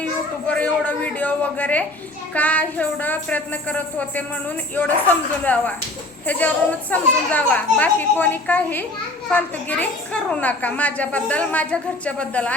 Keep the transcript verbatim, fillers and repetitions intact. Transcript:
यूट्यूबवर एवढं व्हिडिओ वगैरे का एवढं प्रयत्न करत होते म्हणून एवढं समजून जावा, ह्याच्यावरूनच समजून जावा. बाकी कोणी काही फालतूगिरी करू नका माझ्याबद्दल, माझ्या घरच्याबद्दल.